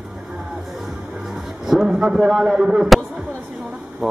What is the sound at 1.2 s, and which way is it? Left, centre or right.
A man's voice, centre.